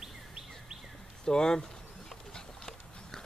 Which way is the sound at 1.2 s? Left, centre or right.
Centre.